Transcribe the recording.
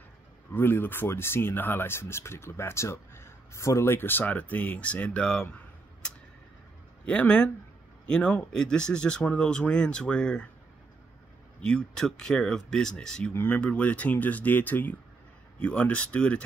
Really look forward to seeing the highlights from this particular matchup for the Lakers side of things. And yeah, man, you know, this is just one of those wins where you took care of business. You remembered what the team just did to you. You understood.